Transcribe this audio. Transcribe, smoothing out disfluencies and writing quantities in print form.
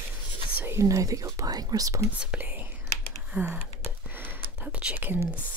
So you know that you're buying responsibly and that the chickens